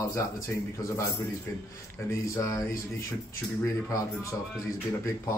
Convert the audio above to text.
Out of the team because of how good he's been, and he should be really proud of himself because he's been a big part.